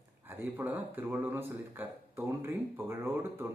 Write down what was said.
அதே போலதான் திருவள்ளுவரும் சொல்லியிருக்கார், தோன்றின் புகழோடு.